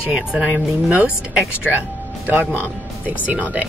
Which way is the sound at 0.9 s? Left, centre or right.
Right.